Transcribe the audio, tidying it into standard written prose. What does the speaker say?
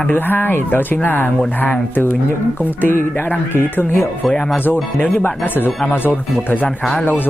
Thứ hai đó chính là nguồn hàng từ những công ty đã đăng ký thương hiệu với Amazon. Nếu như bạn đã sử dụng Amazon một thời gian khá là lâu rồi.